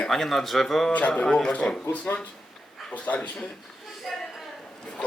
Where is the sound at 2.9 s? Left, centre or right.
Left.